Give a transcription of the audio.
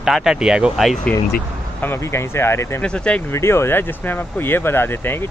Tata Tiago iCNG। हम अभी कहीं से आ रहे थे, हमने सोचा एक वीडियो हो जाए जिसमें हम आपको ये बता देते हैं कि